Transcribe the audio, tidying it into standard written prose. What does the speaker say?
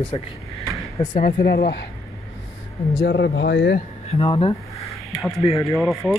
هسه مثلا راح نجرب هاي هنا، نحط بيها اليورو فوق.